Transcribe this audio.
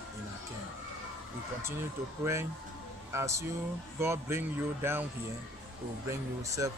In our camp. We continue to pray as you God bring you down here, He will bring you safe.